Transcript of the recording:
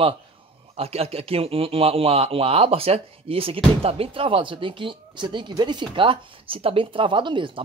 Aqui uma aba, certo? E esse aqui tem que estar bem travado. Você tem que verificar se tá bem travado mesmo, tá?